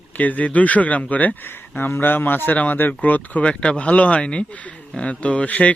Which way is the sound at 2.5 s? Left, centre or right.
Left.